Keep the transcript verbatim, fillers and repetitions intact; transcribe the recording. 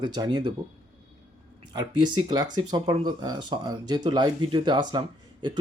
জানিয়ে দেবো। আর PSC clerkship সম্পর্ক যেহেতু লাইভ ভিডিওতে আসলাম, একটু।